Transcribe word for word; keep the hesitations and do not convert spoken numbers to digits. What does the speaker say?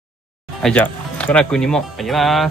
はい、じゃあ、コナ君にもあげます。